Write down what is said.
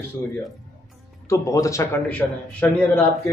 सूर्य, तो बहुत अच्छा कंडीशन है। शनि अगर आपके